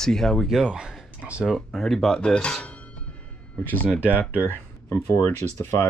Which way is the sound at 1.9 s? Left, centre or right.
Centre.